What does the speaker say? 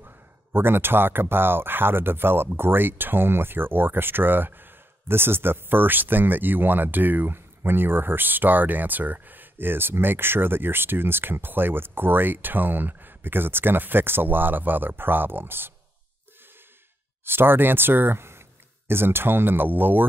We're going to talk about how to develop great tone with your orchestra. This is the first thing that you want to do when you rehearse Stardancer, is make sure that your students can play with great tone, because it's going to fix a lot of other problems. Stardancer is intoned in the lower